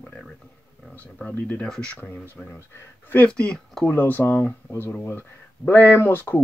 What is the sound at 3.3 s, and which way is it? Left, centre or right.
Speech, centre.